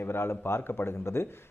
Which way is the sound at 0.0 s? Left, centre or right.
Left.